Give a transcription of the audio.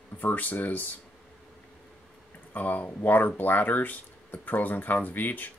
versus water bladders, the pros and cons of each.